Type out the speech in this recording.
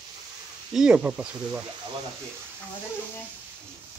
いいよ、パパ、それは。いや、泡だけ。泡だけね。